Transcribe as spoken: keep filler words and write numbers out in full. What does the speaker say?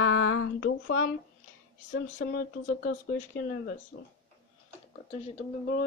A doufám, že jsem semhle tu zakázku ještě nevezl. Protože to by bylo.